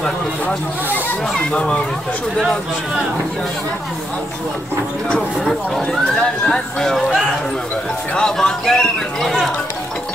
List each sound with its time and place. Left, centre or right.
1.5 s speech: centre
6.0 s speech: centre
8.1 s speech: centre